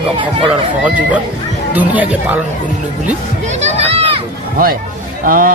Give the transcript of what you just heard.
সকলৰ সহযোগত ধুনীয়াকৈ পালন কৰিলোঁ বুলি ভাবোঁ। হয়।